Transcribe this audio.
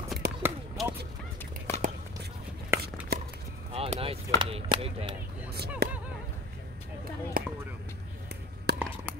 Nope. Oh, nice, Whitney. Good dad. Had the whole court open. And I couldn't.